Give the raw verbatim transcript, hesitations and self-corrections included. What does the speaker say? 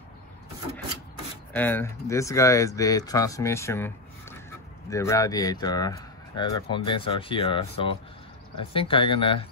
And this guy is the transmission, the radiator, has a condenser here. So I think I'm gonna